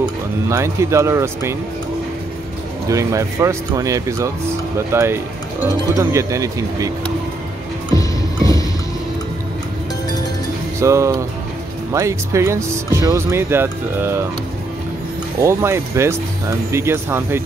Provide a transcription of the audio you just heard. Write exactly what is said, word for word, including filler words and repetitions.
ninety dollar a spin during my first twenty episodes, but I uh, couldn't get anything big. So my experience shows me that uh, all my best and biggest hand